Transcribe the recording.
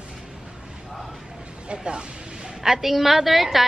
Ito. Ating mother.